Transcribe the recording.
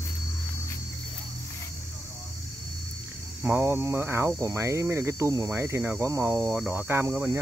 Màu áo của máy mới là cái tum của máy thì là có màu đỏ cam các bạn nhé.